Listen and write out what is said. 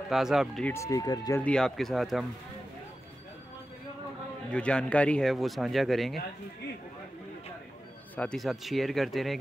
ताज़ा अपडेट्स लेकर जल्दी आपके साथ हम जो जानकारी है वो साझा करेंगे। साथ ही साथ शेयर करते रहें।